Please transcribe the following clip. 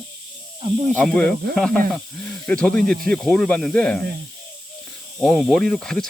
안 보이시더라고요. 안 보여요? 네. 그래서 저도 이제 뒤에 거울을 봤는데 네. 머리로 가득.